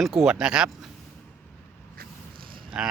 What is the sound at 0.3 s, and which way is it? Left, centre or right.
Speech, centre.